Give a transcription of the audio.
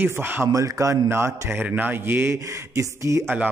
हमल का ना ठहरना ये इसकी।